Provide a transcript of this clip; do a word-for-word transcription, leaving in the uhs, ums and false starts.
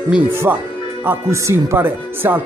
Mi, fa, accussì impare, salto.